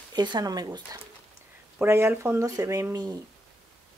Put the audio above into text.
Esa no me gusta. Por allá al fondo se ve mi